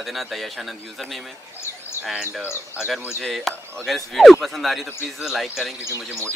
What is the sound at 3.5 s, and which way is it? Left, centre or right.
Speech, centre.